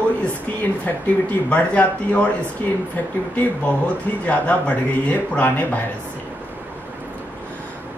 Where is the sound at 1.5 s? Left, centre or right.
Left.